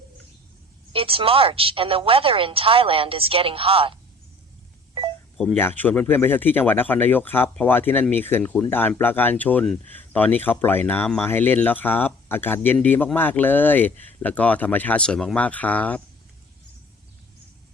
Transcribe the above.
It's March, and the weather in Thailand is getting hot. ผมอยากชวนเพื่อนๆไปเที่ยวที่จังหวัดนครนายกครับ เพราะว่าที่นั่นมีเขื่อนขุนด่านปราการชน ตอนนี้เขาปล่อยน้ำมาให้เล่นแล้วครับ อากาศเย็นดีมากๆเลย แล้วก็ธรรมชาติสวยมากๆครับ